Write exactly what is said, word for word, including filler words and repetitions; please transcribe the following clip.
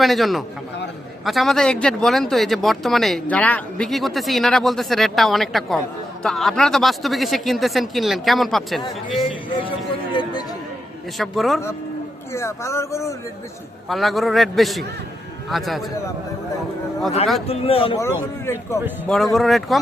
কোরবানির জন্য। আচ্ছা, আমাদের এক্সাক্ট বলেন তো, এই যে বর্তমানে যারা বিক্রি করতেছে এনারা বলতেছে রেটটা অনেকটা কম, তো আপনারা তো বাস্তবিক এসে কিনতেছেন, কিনলেন, কেমন পাচ্ছেন? এসব গরুর পাল্লা গরুর রেট বেশি। আচ্ছা আচ্ছা, অতটা বড় গরুর রেট কম।